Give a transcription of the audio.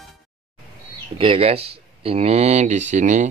Oke guys, ini di sini.